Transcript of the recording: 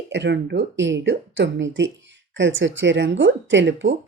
2, 7, 9. కలిసొచ్చే రంగు తెలుపు.